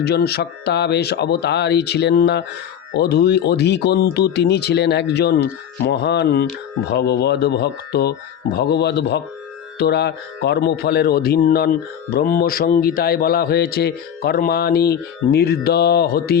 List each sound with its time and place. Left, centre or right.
0.0 s speech: left